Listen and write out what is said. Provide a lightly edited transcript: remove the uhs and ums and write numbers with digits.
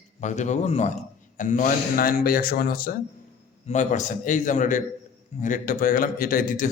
ভাগ দিয়ে পাবো 9, আর 9 9/100 মানে হচ্ছে 9%। এই যে আমরা রেটটা পেয়ে গেলাম, এটাই দ্বিতীয়।